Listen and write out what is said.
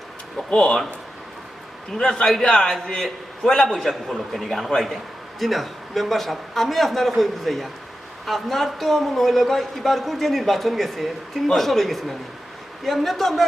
অখন তুমরা চাইরায় যে পয়লা বৈশাখ উপলক্ষে নি গান করাইতায়? জি না, মেম্বার সাব, আমি আপনারে কই বুঝাইয়া, আপনার তো মনে অইলো গি ইবারকুর যে নির্বাচন গেছে, 3 বছর অই গেছে না নি? এমনে তো আমরা